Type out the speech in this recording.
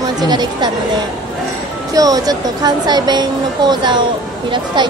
友達ができたので、今日ちょっと関西弁の講座を開きたい。